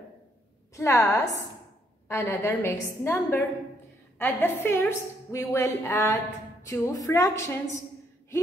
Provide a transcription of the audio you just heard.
plus another mixed number. At the first, we will add two fractions.